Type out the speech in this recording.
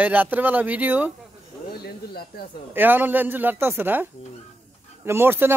এই রাত্রেবেলা ভিডিও এখনো লেঞ্জু লড়তেছে না, মরছে না।